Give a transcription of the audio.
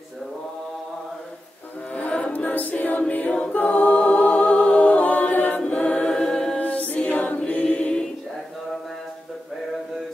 So art. Have mercy on me, O God, have mercy on me. Reject not, O Master, the prayer of those